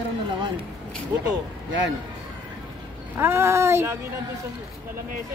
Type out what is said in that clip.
Meron na naman. Buto. Yan. Ay! Lagi nandun sa lamesa.